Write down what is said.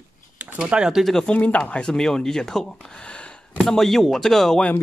说大家对这个封闭档还是没有理解透。那么以我这个万用。